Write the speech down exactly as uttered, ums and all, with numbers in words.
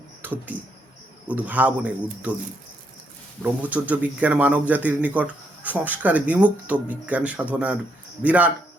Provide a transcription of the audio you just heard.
পদ্ধতি উদ্ভাবনে উদ্যোগী। ব্রহ্মচর্য বিজ্ঞান মানবজাতির নিকট সংস্কার বিমুক্ত বিজ্ঞান সাধনার বিরাট।